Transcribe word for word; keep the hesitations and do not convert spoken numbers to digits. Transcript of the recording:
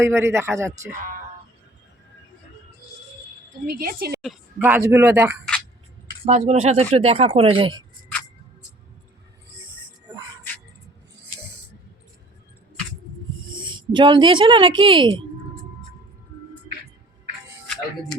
ওই বাড়ি দেখা যাচ্ছে। তুমি গিয়েছিলে? গাছগুলো দেখ, গাছগুলোর সাথে একটু দেখা করে যাই। জল দিয়েছিল নাকি? কালকে।